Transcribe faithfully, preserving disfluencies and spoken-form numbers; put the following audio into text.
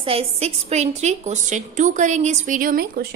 Exercise six point three question two करेंगे इस video में। क्वेश्चन।